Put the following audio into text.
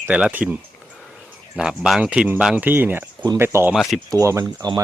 แต่ละถิ่น นะครับบางถิ่นบางที่เนี่ยคุณไปต่อมา10ตัวมันเอามา